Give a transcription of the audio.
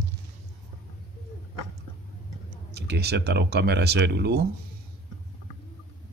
Oke, saya taruh kamera saya dulu.